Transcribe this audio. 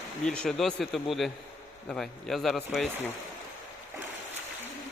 Більше досвіду буде. Давай, я зараз поясню.